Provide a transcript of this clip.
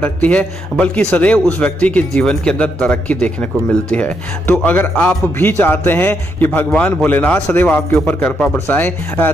रखती है, बल्कि सदैव उस व्यक्ति के जीवन के अंदर तरक्की देखने को मिलती है। तो अगर आप भी चाहते हैं कि भगवान भोलेनाथ सदैव आपके ऊपर कृपा बरसाएं,